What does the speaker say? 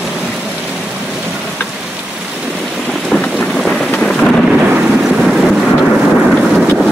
(no speech)